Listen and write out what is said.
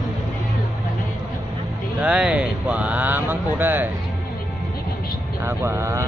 Đây, quả măng cụt đây. Quả.